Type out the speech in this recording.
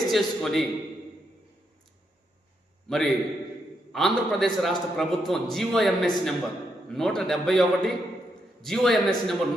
చేసుకొని మరి ఆంధ్రప్రదేశ్ రాష్ట్ర ప్రభుత్వం GOMS number 171, GOMS number.